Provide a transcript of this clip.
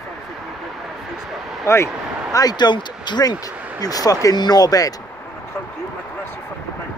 I don't drink, you fucking knobhead.